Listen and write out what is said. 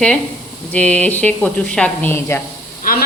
যে এসে কচুর শাক নিয়ে যা।